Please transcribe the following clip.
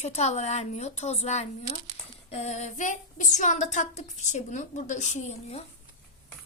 Kötü hava vermiyor, toz vermiyor. Ve biz şu anda taktık fişe bunu. Burada ışığı yanıyor.